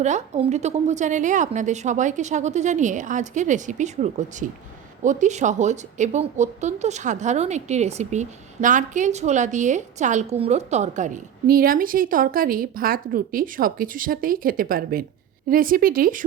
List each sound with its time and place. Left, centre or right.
0.0 s speech: right